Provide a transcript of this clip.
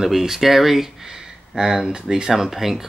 To be scary, and the salmon pink